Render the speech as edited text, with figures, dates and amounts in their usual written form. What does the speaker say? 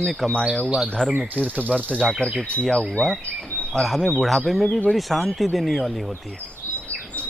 में कमाया हुआ धर्म, तीर्थ व्रत जाकर के किया हुआ, और हमें बुढ़ापे में भी बड़ी शांति देने वाली होती है।